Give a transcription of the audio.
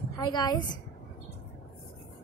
Hi guys.